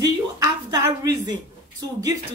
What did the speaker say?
Do you have that reason to give to?